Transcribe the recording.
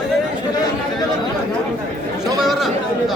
శోభ ఎవర్రా?